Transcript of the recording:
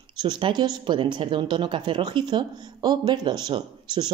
Sus tallos pueden ser de un tono café rojizo o verdoso. Sus